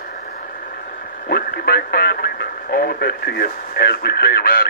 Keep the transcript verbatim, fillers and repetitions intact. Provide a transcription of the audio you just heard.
Whiskey Mike five Lima, all the best to you, as we say around.